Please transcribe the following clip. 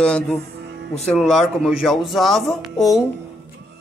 Usando o celular como eu já usava ou